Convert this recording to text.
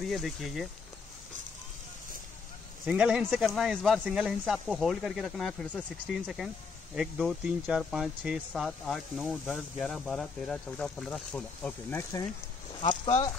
ये देखिए, ये सिंगल हैंड से करना है। इस बार सिंगल हैंड से आपको होल्ड करके रखना है। फिर से 16 second, 1 2 3 4 5 6 7 8 9 10 11 12 13 14 15 16। Okay, next hand आपका।